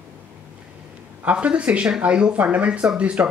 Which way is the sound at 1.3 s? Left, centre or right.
Centre.